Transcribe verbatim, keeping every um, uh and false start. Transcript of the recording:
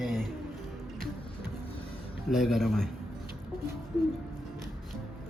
लय गरम आहे.